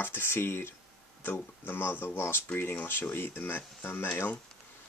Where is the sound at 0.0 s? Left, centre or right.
Left.